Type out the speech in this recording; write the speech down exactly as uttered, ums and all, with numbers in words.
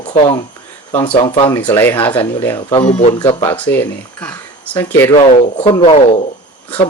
คลองฝั่งสองฝั่งนี่ก็ไหลหากันอยู่แล้วฝั่งอุบลกับปากเซนี่ ค่ะ สังเกตว่าคนเว้าคำ